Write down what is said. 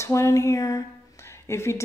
Twin in here. If you